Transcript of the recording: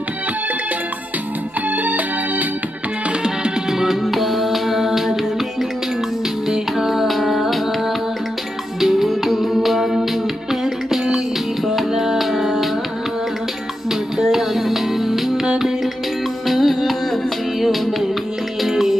මන්දාරමින් මෙහා දෙව්දුවක් ඇති බලා මට යන්න දෙන්න සියුමැණි.